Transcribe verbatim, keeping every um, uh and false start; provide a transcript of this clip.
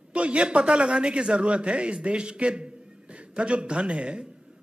तो ये पता लगाने की जरूरत है, इस देश के का जो धन है।